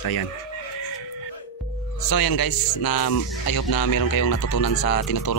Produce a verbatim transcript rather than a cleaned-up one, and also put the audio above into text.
Ayan. So ayan guys, na I hope na meron kayong natutunan sa tinuturo.